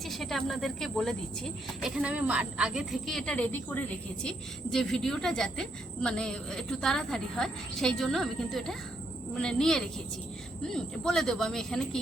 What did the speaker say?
সেটা আপনাদেরকে বলে দিচ্ছি। এখানে আমি আগে থেকে এটা রেডি করে রেখেছি যে ভিডিওটা যাতে মানে একটু তাড়াতাড়ি হয়, সেই জন্য আমি কিন্তু এটা মানে নিয়ে রেখেছি। বলে দেবো আমি এখানে কি।